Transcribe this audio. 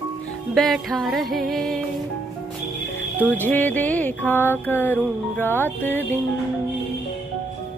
बैठा रहे, तुझे देखा करूं रात दिन।